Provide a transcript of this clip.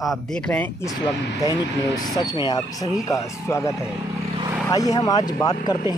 आप देख रहे हैं इस वक्त दैनिक न्यूज़ सच में आप सभी का स्वागत है। आइए हम आज बात करते हैं।